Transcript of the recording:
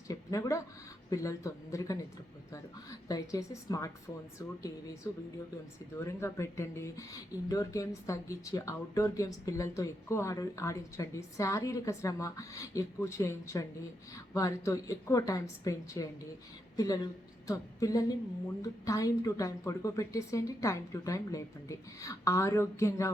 చెప్పినా కూడా పిల్లలు తొందరగా నిద్రపోతారు. దయచేసి smart phones, TVs, video games దూరంగా పెట్టండి. ఇండోర్ గేమ్స్ తగ్గించి అవుట్డోర్ గేమ్స్ పిల్లలతో ఎక్కువ ఆడించండి. శారీరక శ్రమ ఎక్కువ చేయించండి. వారితో ఎక్కువ టైం స్పెండ్ చేయండి. పిల్లల్ని ముందు time to time పడుకోబెట్టేసేయండి. Time to time లేపండి. ఆరోగ్యంగా.